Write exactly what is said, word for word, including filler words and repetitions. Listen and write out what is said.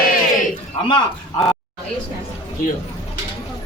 అమ్మ. అయ్యో.